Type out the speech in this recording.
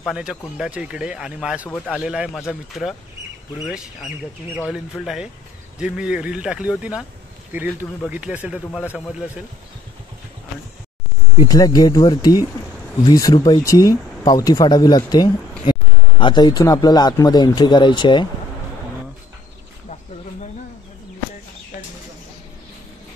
पाण्याच्या कुंडाच्या इकडे आणि माझ्यासोबत आलेला आहे माझा मित्र पूर्वेश आणि ज्याची ही रॉयल एनफिल्ड आहे. जे मी रील टाकली होती ना, ती रील तुम्ही बघितली असेल तर तुम्हाला समजलं असेल. इथल्या गेटवरती 20 रुपयाची पावती फाडावी लागते. आता इथून आपल्याला आतमध्ये एंट्री करायची आहे. जास्त गरम नाही ना.